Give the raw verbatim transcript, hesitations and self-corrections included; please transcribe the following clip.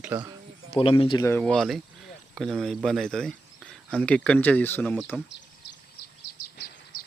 ఇట్లా పొలం నుంచి ఇట్లా పోవాలి, కొంచెం ఇబ్బంది అవుతుంది. అందుకే ఇక్కడి నుంచే తీస్తున్నాం మొత్తం.